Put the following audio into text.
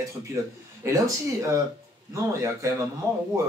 Être pilote. Et là aussi, non, il y a quand même un moment où.